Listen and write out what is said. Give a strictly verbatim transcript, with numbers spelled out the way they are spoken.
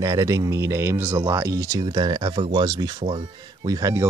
Editing Mii names is a lot easier than it ever was before. We've had to go.